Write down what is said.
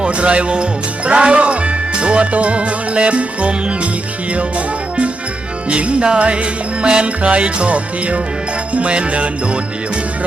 ไดรโว ตัวโตเล็บคมมีเขี้ยว หญิงใดแม้นใครชอบเที่ยว แม้นเดินโดดเดี่ยว